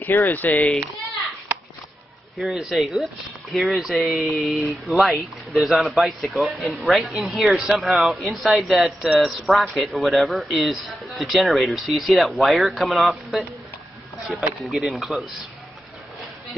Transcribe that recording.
Here is a light that is on a bicycle, and right in here somehow inside that sprocket or whatever is the generator. So you see that wire coming off of it? Let's see if I can get in close.